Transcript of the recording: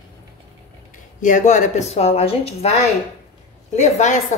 E agora, pessoal, a gente vai levar essa